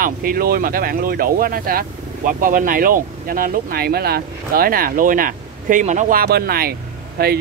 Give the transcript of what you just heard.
Khi lui mà các bạn lui đủ á, nó sẽ quặp qua bên này luôn, cho nên lúc này mới là tới nè, lui nè. Khi mà nó qua bên này thì